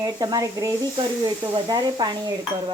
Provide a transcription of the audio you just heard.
તમારે ગ્રેવી કરવી હોય તો વધારે પાણી એડ કરવા.